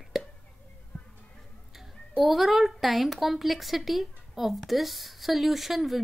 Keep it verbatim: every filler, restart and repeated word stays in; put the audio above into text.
Overall time complexity of this solution will